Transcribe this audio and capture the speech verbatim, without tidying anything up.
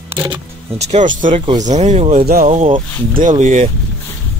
Znači, kao što rekao, zanimljivo je da ovo deluje.